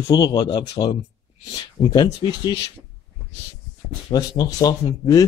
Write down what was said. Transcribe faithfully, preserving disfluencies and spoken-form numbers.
Vorderrad abschrauben. Und ganz wichtig, was ich noch sagen will,